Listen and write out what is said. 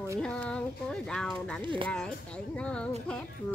Mùi hương cúi đầu đảnh lễ cậy nương phép.